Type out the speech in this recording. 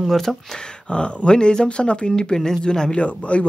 गर्छ। When assumption of independence, जुन हामीले अघि।